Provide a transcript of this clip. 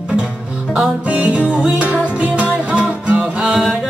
Until you we has in my heart.